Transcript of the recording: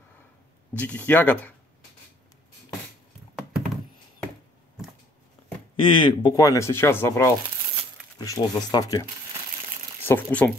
диких ягод. И буквально сейчас забрал, пришло с доставки со вкусом.